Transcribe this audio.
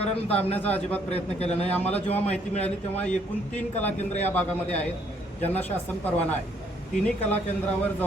दाबण्याचा अजिबात प्रयत्न केला नाही. आम्हाला जेव्हा माहिती मिळाली तेव्हा एकूण 3 कला केंद्र या भागामध्ये आहेत ज्यांना शासन परवाना आहे. तिन्ही कला केंद्रावर.